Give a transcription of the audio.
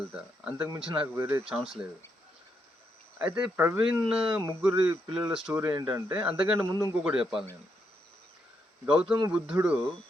వెళ్తా, అంతకుమించి నాకు వేరే ఛాన్స్ లేదు. అయితే ప్రవీణ్ ముగ్గురి పిల్లల స్టోరీ ఏంటంటే, అంతకంటే ముందు ఇంకొకటి చెప్పాలి నేను. గౌతమ బుద్ధుడు.